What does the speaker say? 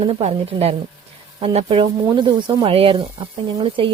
പറഞ്ഞിട്ടുണ്ടായിരുന്നു. വന്നപ്പോഴോ 3 ദിവസവും മഴയായിരുന്നു. അപ്പം ഞങ്ങൾ.